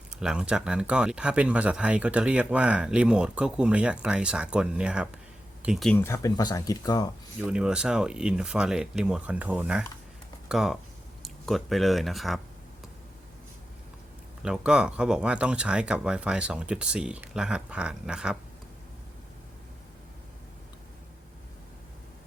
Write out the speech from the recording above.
หลังจากนั้นก็ถ้าเป็นภาษาไทยก็จะเรียกว่ารีโมทควบคุมระยะไกลสากลเนี่ยครับ จริงๆ ถ้าเป็นภาษาอังกฤษก็ Universal Infrared Remote Control นะ ก็กดไปเลยนะครับ แล้วก็เขาบอกว่าต้องใช้กับ Wi-Fi 2.4 รหัสผ่านนะครับ